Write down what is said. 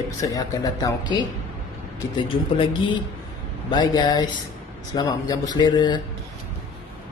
Episod yang akan datang, okey? Kita jumpa lagi. Bye guys. Selamat menjamu selera.